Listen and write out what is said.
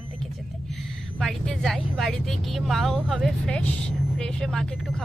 থেকে যেতে বাড়িতে যাই, বাড়িতে গিয়ে মাও হবে ফ্রেশ ফ্রেশ হয়ে মাকে একটু।